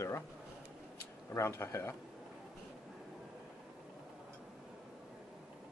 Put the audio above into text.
Around her hair.